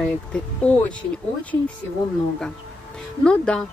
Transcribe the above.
Проекты. Очень-очень всего много. Но да,